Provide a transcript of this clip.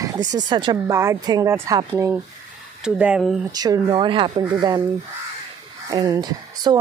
This is such a bad thing that's happening to them. It should not happen to them, and so